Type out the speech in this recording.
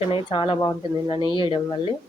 అనేది చాలా బాగుంటుంది ఇలా నెయ్యి వేయడం వల్ల.